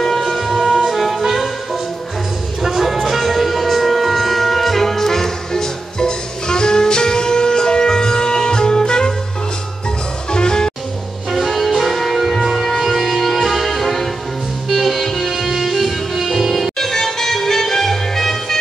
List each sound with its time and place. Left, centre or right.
0.0 s music: centre
2.6 s wind instrument: centre
10.3 s music: centre
11.2 s music: centre
16.7 s music: centre